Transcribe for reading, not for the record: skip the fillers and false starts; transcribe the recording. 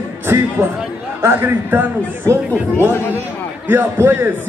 Incentiva a gritar no som do fole e a poesia.